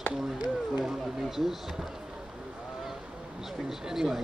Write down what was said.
Scoring 400 metres. He's finished anyway.